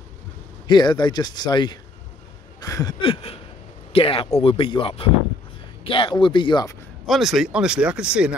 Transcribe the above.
Here they just say, get out or we'll beat you up. Get out or we'll beat you up. Honestly, I could see in that.